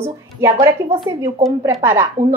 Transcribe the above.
E agora que você viu como preparar o